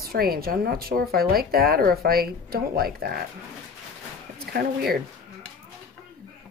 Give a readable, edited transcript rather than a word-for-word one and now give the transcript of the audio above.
Strange. I'm not sure if I like that or if I don't like that. It's kind of weird.